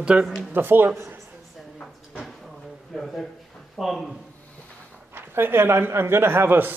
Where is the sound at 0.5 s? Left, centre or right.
Right.